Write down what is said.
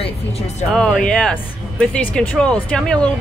Great features down Oh, here. yes. With these controls, tell me a little